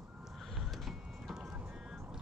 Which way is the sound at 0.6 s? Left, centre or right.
Centre.